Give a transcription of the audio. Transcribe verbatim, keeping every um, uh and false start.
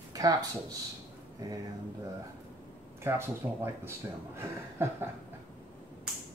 Capsules, and uh, capsules don't like the stem.